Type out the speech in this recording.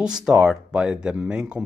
We'll start by the main